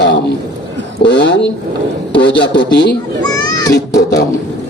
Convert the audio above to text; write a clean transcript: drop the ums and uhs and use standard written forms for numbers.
ওং প্রজাপতি তৃপ্যতাম।